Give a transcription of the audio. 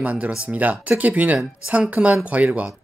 만들었습니다. 특히 뷔는 상큼한 과일과